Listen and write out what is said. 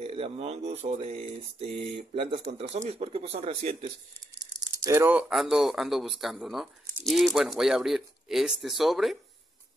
Among Us o de Plantas contra Zombies, porque pues son recientes. Pero ando buscando, ¿no? Y bueno, voy a abrir este sobre.